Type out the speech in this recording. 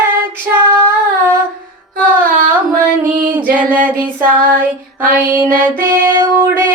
రక్ష. ఆమని జలది సాయి అయిన దేవుడే.